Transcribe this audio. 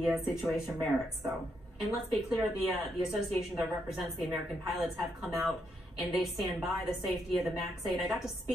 Situation merits, though. And let's be clear, the association that represents the American pilots have come out and they stand by the safety of the MAX 8. I got to speak.